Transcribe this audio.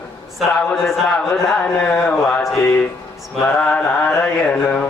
सावध सावधान वाचे स्मरा नारायण.